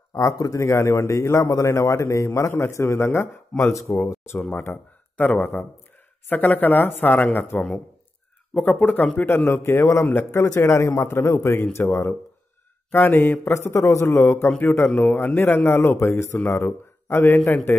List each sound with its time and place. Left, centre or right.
0.1 s a man's voice: left
4.4 s speech: left
5.3 s a man's voice: centre
10.4 s speech: left
12.9 s speech: left
14.6 s speech: left